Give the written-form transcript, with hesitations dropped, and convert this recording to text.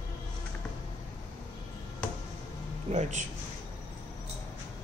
Right.